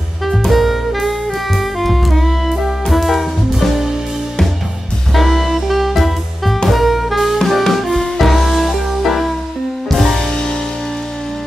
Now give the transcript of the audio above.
(no speech)